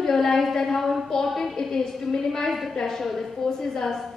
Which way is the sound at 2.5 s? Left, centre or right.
Centre.